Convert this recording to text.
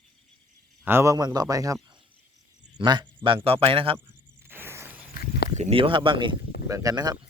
เอาบังต่อไปครับ มาบังต่อไปนะครับ ขึ้นดีวะครับบังนี่แบ่งกันนะครับ